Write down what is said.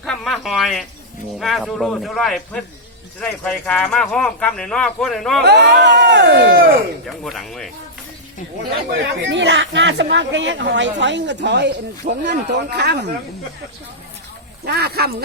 คำมาหอย นี่นะครับ งาสุรู เบิ่งนี่ สุร่อยเพิ่นได้ไข่ขามาห้อมคำในนอกคนในนอกยังบ่ดังเว้ย นี่ละงาสมัครแกหอยถอยเงินถอยถงเงินถงคำงาคำ